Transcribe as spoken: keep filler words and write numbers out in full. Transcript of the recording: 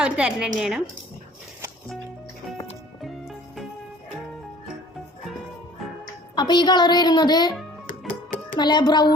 അവർ തരുന്നത് തന്നെയാണ്. അപ്പോൾ ഈ കളർ വരുന്നത് നല്ല ബ്രൗൺ.